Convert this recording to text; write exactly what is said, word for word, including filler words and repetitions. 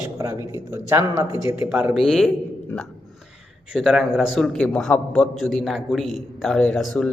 করা ব্যতীত জান্নাতে যেতে পারবে না। সুতরাং রাসূলকে মহাব্বত যদি না করি, তাহলে রাসূল।